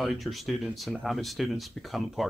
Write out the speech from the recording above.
Find your students and how do students become part?